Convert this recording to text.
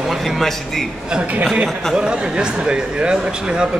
Want him my CD. Okay. What happened yesterday? It actually happened.